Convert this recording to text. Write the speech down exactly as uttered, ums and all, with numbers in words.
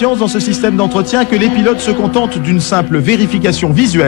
Dans ce système d'entretien que les pilotes se contentent d'une simple vérification visuelle.